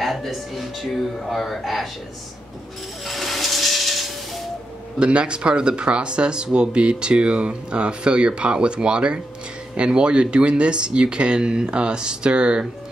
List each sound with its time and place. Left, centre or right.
0.0 s speech: centre
3.1 s rub: centre
4.9 s speech: right